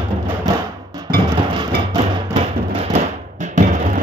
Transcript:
(no speech)